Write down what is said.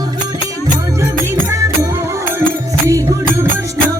হরি ভজ বৃন্দাবন, শ্রী গুরু বৈষ্ণব।